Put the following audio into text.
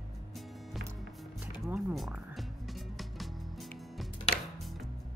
Take one more.